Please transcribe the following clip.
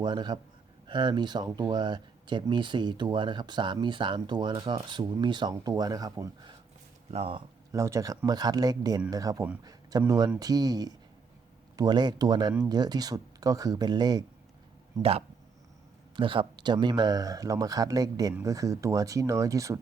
นะครับ 5 มี 2 ตัว 7 มี 4 ตัวนะครับ 3 มี 3 ตัวแล้วก็ 0 มี 2 ตัวนะครับผม เราจะมาคัดเลขเด่นนะครับผมจำนวนที่ ตัวเลขตัวนั้นเยอะที่สุดก็คือเป็นเลข ดับ นะครับ จะไม่มาเรามาคัดเลขเด่นก็คือตัวที่น้อยที่สุด